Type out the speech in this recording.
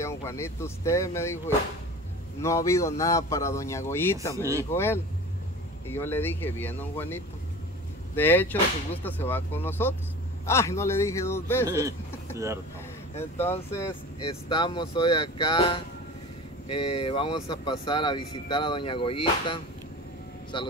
Don Juanito, usted me dijo, no ha habido nada para doña Goyita, me dijo él. Y yo le dije, bien, don Juanito. De hecho, si gusta se va con nosotros. Ay, no le dije dos veces. Sí, cierto. Entonces, estamos hoy acá. Vamos a pasar a visitar a doña Goyita.